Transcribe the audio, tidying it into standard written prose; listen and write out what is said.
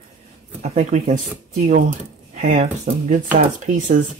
I think we can still have some good sized pieces.